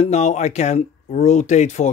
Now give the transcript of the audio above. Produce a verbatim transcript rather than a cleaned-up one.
Now I can rotate, for